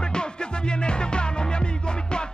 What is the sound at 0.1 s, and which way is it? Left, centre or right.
Music, left.